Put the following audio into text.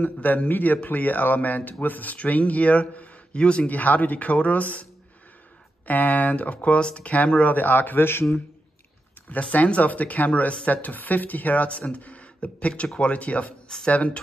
The media player element with a string here using the hardware decoders, and of course the camera, the ArchVision. The sensor of the camera is set to 50 Hz and the picture quality of 720.